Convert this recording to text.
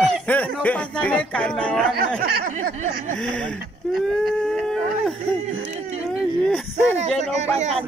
Ndjeno kwatha.